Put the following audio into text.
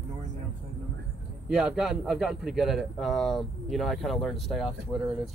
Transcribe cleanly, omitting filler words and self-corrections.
Ignoring the outside noise? Yeah, I've gotten pretty good at it. I kind of learned to stay off Twitter and